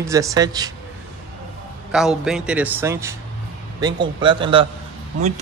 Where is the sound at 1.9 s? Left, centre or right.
Centre.